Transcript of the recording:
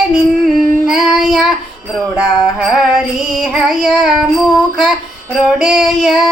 ನಿನ್ನಯ ಮೃಡ ಹರಿಹಯ ಮುಖ ರೊಡೆಯ.